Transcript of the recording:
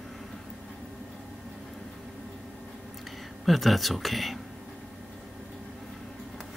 But that's okay.